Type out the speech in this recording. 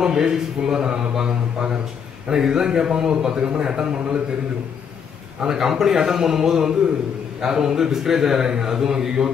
Basics ஃபுல்லாக நான் பார்க்க ஆரம்பிச்சேன். ஏன்னா இதுதான் கேட்பாங்கன்னு ஒரு 10 கம்பெனி அட்டன் பண்ணாலே தெரிஞ்சிடும். அந்த கம்பெனி அட்டன் பண்ணும்போது வந்து யாரும் வந்து டிஸ்கரேஜ் ஆயிடுறாங்க. அதுவும் ஐயோ.